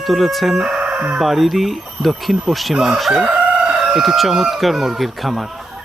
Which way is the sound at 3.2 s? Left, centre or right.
Right.